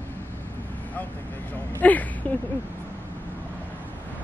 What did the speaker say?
I don't think that joint.